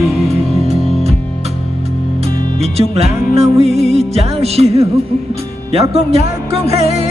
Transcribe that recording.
意中人若为招手，也讲也讲彼。